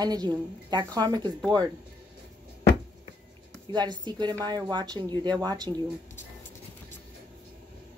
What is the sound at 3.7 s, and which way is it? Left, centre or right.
A woman's voice, centre.